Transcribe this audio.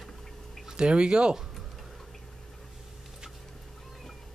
There we go.